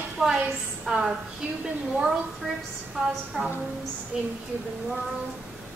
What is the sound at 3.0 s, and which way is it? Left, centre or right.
Speech, centre.